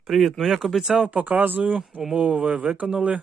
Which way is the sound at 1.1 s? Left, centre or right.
Right.